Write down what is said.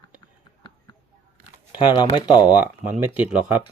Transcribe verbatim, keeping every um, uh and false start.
ถ้าเราไม่ต่ออ่ะมันไม่ติดหรอกครับ